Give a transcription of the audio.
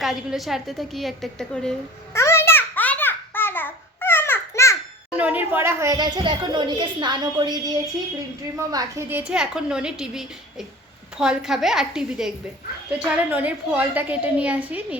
কাজগুলো সারতে থাকি একটা একটা করে। ননির পড়া হয়ে গেছে। দেখো ননিকে স্নানও করিয়ে দিয়েছি, ক্রিম ট্রিমও মাখিয়ে দিয়েছি। এখন ননি টিভি ফল খাবে আর টিভি দেখবে। তো চলো ননির ফলটা কেটে নিয়ে আসি।